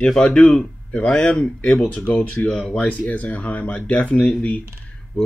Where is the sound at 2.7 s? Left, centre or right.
Left.